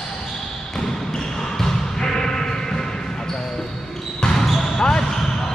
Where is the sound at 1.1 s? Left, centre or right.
Centre.